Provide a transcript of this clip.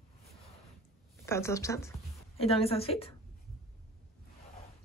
Födelsedagspresent. I dagens outfit.